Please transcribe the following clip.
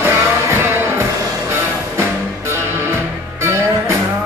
Yeah.